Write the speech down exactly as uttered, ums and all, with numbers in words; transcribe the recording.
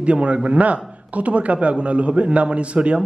দিয়ে মনে রাখবেন না। কতবার কাপে আগুন আলো হবে? না মানে সোডিয়াম।